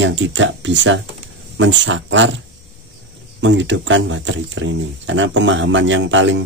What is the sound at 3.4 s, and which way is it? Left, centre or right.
Speech, right.